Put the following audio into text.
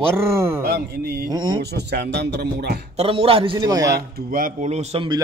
Bang, ini khusus jantan termurah. Termurah di sini, Bang ya. 29.